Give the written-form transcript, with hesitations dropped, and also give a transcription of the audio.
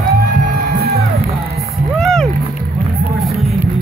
We love you guys. Woo! But unfortunately, we